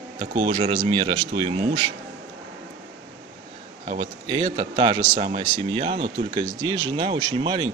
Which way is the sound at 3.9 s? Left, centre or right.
Right.